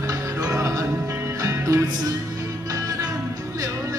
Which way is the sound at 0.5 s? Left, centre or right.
Right.